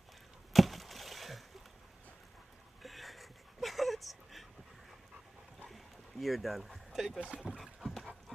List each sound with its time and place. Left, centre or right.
0.5 s chop: centre
2.8 s a sound: centre
5.7 s boat: centre